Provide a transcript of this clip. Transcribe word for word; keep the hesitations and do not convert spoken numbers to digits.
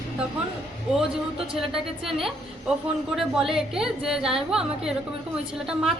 তখন ও যেহেতু ছেলেটাকে চেনে, ও ফোন করে বলে একে যে জানাবো আমাকে এরকম এরকম ওই ছেলেটা মার।